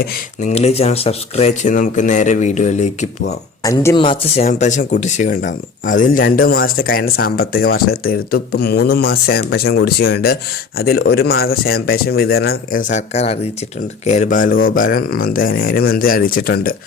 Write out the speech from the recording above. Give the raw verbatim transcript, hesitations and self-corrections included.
നിങ്ങൾ ഈ channel subscribe ചെയ്ത് നമുക്ക് നേരെ വീഡിയോയിലേക്ക് പോവാം. അഞ്ച് മാസത്തെ ക്ഷേമ പെൻഷൻ കുടിശ്ശിക ഉണ്ടാകുന്നു. അതിൽ രണ്ട് മാസത്തെ കഴിഞ്ഞ സാമ്പത്തിക വർഷത്തെ എടുത്തു. ഇപ്പം മൂന്ന് മാസം ക്ഷേമ പെൻഷൻ കുടിശ്ശികയുണ്ട്. അതിൽ ഒരു മാസം ക്ഷേമ പെൻഷൻ വിതരണം സർക്കാർ അറിയിച്ചിട്ടുണ്ട്. കെ ബാലഗോപാലൻ ധനകാര്യ മന്ത്രി അറിയിച്ചിട്ടുണ്ട്.